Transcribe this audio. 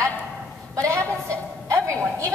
But it happens to everyone, even.